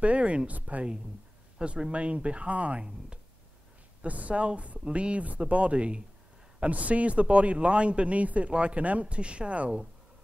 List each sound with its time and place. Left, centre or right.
0.0 s speech: right
1.6 s speech: right
4.0 s speech: right
6.6 s speech: right
8.5 s speech: right
9.0 s speech: right